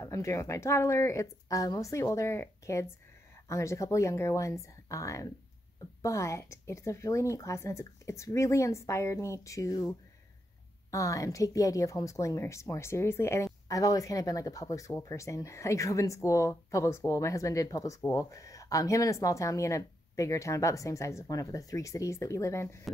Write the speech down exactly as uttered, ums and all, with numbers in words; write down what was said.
I'm doing with my toddler. It's uh, mostly older kids. Um, there's a couple younger ones, um, but it's a really neat class, and it's, it's really inspired me to um, take the idea of homeschooling more, more seriously. I think I've always kind of been like a public school person. I grew up in school, public school. My husband did public school. Um, him in a small town, me in a bigger town, about the same size as one of the three cities that we live in.